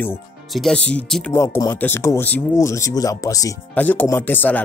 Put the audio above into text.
C'est que si, dites-moi en commentaire ce que vous aussi vous en pensez. Vas-y, commentez ça là.